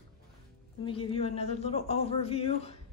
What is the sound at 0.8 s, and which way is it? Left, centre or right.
Speech, centre.